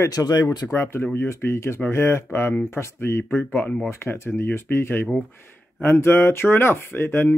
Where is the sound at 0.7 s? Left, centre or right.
Left.